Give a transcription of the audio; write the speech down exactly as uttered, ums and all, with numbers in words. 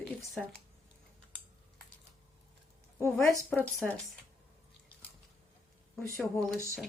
І все. Увесь процес. Усього лише.